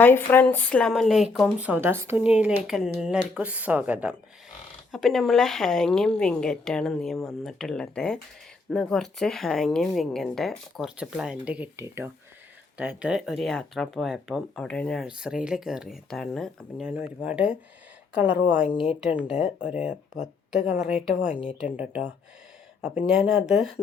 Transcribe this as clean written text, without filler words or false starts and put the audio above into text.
Hi friends, അസ്സലാമു അലൈക്കും. സൗദാസ് ദുനിയയിലേക്ക് എല്ലാവർക്കും സ്വാഗതം. അപ്പം നമ്മളെ ഹാങ്ങിങ് വിങ്കറ്റാണ് നീ വന്നിട്ടുള്ളത്. ഇന്ന് കുറച്ച് ഹാങ്ങിങ് വിങ്ങന്റെ കുറച്ച് പ്ലാന്റ് കിട്ടിട്ടോ. അതായത് ഒരു യാത്ര പോയപ്പം അവിടെ നഴ്സറിയിൽ കയറിയതാണ്. അപ്പം ഞാൻ ഒരുപാട് കളർ വാങ്ങിയിട്ടുണ്ട്, ഒരു 10 കളറായിട്ട് വാങ്ങിയിട്ടുണ്ട് കേട്ടോ. അപ്പം ഞാനത്